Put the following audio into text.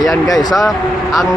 Ayan guys ha, ang